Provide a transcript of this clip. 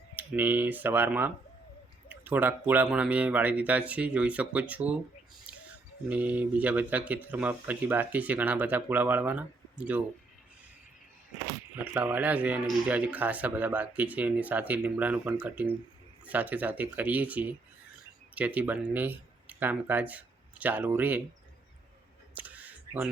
અને સવારમાં થોડાક પૂળા પણ અમે વાળી દીધા છે, જોઈ શકો છો. અને બીજા બધા ખેતરમાં પછી બાકી છે ઘણા બધા પૂળા વાળવાના. જો આટલા વાળ્યા છે અને બીજા હજી ખાસા બધા બાકી છે. એની સાથે લીમડાનું પણ કટિંગ સાથે સાથે કરીએ છીએ, જેથી બંને કામકાજ ચાલુ રહે.